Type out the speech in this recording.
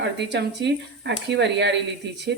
અડધી ચમચી આખી વરિયાળી લીધી છે.